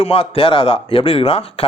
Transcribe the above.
தேராதா எப்படி இருக்குன்னா?